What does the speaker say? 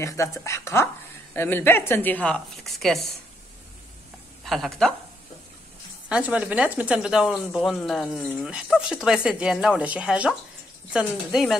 خدات حقها. من بعد تنديرها في الكسكاس بحال هكذا. هانتوما البنات ملي تنبداو نبغوا نحطو في شي طبيصيل ديالنا ولا شي حاجة، دائما.